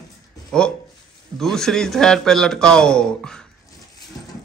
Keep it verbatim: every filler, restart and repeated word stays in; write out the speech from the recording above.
ओ दूसरी साइड पे लटकाओ।